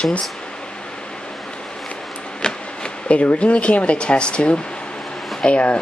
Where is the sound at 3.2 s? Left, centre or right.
Left.